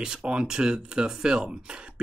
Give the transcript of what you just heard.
Onto the film.